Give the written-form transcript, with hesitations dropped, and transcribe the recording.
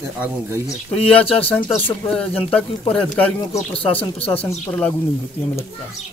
आग गई है। तो ये आचार संहिता सिर्फ जनता के ऊपर है, अधिकारियों को प्रशासन के ऊपर लागू नहीं होती, हमें लगता है।